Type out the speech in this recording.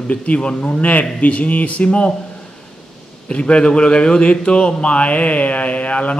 L'obiettivo non è vicinissimo, ripeto quello che avevo detto, ma è alla